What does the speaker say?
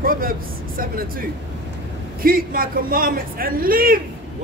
Proverbs 7:2. Keep my commandments and live.